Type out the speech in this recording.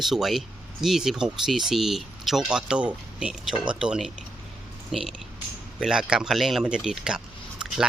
สวย 26 cc โช้คออโต้นี่โช้คออโต้นี่ นี่ เวลากำคันเร่งแล้วมันจะดีดกลับ